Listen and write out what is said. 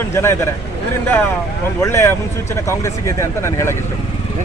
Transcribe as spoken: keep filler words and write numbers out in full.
ಜನ ಇದ್ದಾರೆ. ಇದರಿಂದ ಒಂದು ಒಳ್ಳೆಯ ಮುನ್ಸೂಚನೆ ಕಾಂಗ್ರೆಸ್ಸಿಗೆ ಇದೆ ಅಂತ ನಾನು ಹೇಳಕ್ಕೆ ಇಷ್ಟಪಡ್ತೀನಿ.